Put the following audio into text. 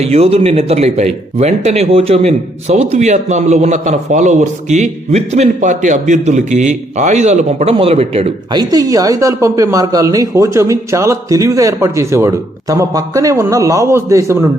యోధుడిని నిద్రలేపాయి. వెంటనే Ho Chi Minh south Vietnam లో ఉన్న తన ఫాలోవర్స్ కి, విత్మిన్ పార్టీ అభ్యర్థులకి ఆయుధాలు పంపడం మొదలుపెట్టాడు. అయితే ఈ ఆయుధాలు పంపే మార్గాల్ని హోచోమిన్ చాలా తెలివిగా ఏర్పాటు చేసేవాడు. తమ పక్కనే ఉన్న లావోస్ దేశం నుండి